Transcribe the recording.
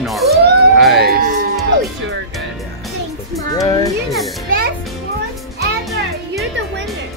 Nice. Those two are good. Yeah. Thanks, Mom. You're the best one ever. You're the winner.